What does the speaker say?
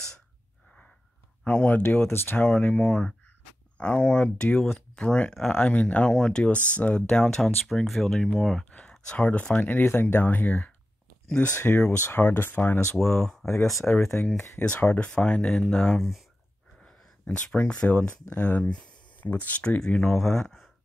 I don't want to deal with this tower anymore. I don't want to deal with I don't want to deal with downtown Springfield anymore. It's hard to find anything down here. This here was hard to find as well. I guess everything is hard to find in Springfield, and with Street View and all that.